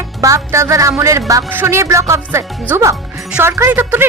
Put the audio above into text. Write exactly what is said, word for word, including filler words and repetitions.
বাপ দাদার আমলের বাক্স নিয়ে ব্লক অফিসে যুবক সরকারি দপ্তরে।